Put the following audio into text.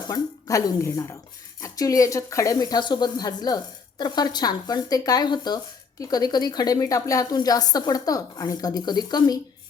आपण घालून घेणार आहोत. ॲक्च्युली याच्यात खडे मिठासोबत भाजलं तर फार छान, पण ते काय होतं की कधीकधी खडे मीठ आपल्या हातून जास्त पडतं आणि कधीकधी कमी.